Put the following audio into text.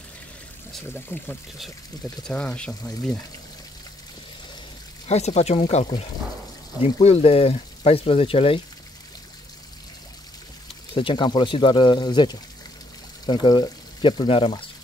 Hai să vedem cum pot să vedeți așa mai bine. Hai să facem un calcul. Din puiul de 14 lei, să zicem că am folosit doar 10, pentru că pieptul mi-a rămas.